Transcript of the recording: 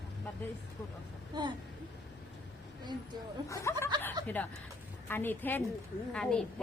But this is good also. Thank you. พี่น้องอันนี้ 10 อันนี้